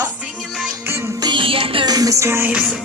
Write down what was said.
Singing like a bee, I earned my stripes.